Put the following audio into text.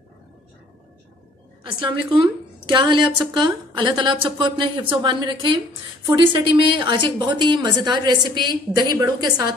अस्सलाम वालेकुम, क्या हाल है आप सबका? अल्लाह ताला आप सबको अपने हिफ्ज़ व अमान में रखे। फूडी स्टडी में आज एक बहुत ही मज़ेदार रेसिपी दही बड़ों के साथ।